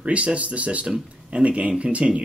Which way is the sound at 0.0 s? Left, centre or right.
Right.